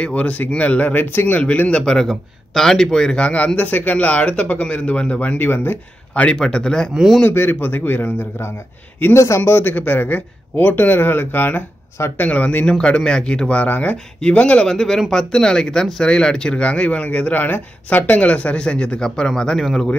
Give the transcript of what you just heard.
ஒரு சிக்னலில் red signal விழுந்த பிறகும் தாண்டி போயிருக்காங்க. அந்த செகண்டில் அடுத்த பக்கம் இருந்து வந்த வண்டி வந்து அடிபட்டத்தில் 3 பேர் இப்போதைக்கு உயிரிழந்திருக்கிறாங்க. இந்த சம்பவத்துக்கு பிறகு ஓட்டுநர்களுக்கான சட்டங்களை வந்து இன்னும் கடுமையாக்கிட்டு வராங்க. இவங்களை வந்து வெறும் 10 நாளைக்கு தான் சிறையில் அடிச்சிருக்காங்க. இவங்களுக்கு எதிரான சட்டங்களை சரி செஞ்சதுக்கு அப்புறமா தான் இவங்களுக்கு.